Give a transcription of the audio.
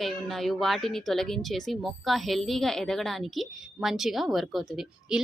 ఉన్నాయో వాటిని తొలగించేసి మొక్క హెల్తీగా ఎదగడానికి మంచిగా వర్క్ అవుతుంది.